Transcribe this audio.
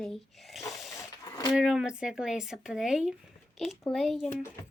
Беремо цей клей спрей і клеїмо.